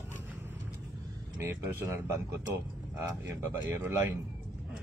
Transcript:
May personal van ko to. Ah, yung babaero line.